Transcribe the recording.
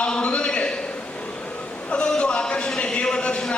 ಹುಡುಗನಿಗೆ ಅದೊಂದು ಆಕರ್ಷಣೆ, ದೇವದರ್ಶನ.